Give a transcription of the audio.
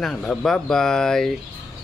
Bye-bye.